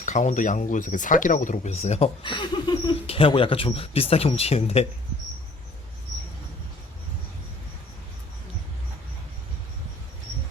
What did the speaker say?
강원도 양구에서 그 사기라고 들어보셨어요? 걔하고 약간 좀 비슷하게 움직이는데.